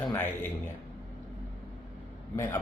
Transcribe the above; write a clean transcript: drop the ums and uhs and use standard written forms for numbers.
ข้างในเองเนี่ย แม่งเอา